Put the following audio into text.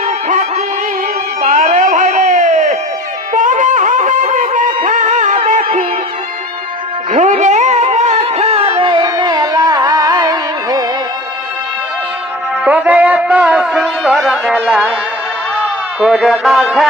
থাকি। বারে ভাই রে। তবে হবে দেখা দেখি ঘুরে বছর মেলাই হে। তবে এত সুন্দর মেলা করোনা।